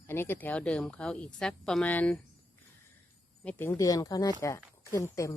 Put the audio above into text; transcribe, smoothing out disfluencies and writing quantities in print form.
อันนี้คือแถวเดิมเขาอีกสักประมาณ ไม่ถึงเดือนเขาน่าจะขึ้นเต็ม